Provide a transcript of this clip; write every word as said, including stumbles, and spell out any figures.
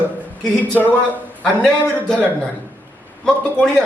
की ही चळवळ अन्यायाविरुद्ध लढणारी, मग तो कोणी.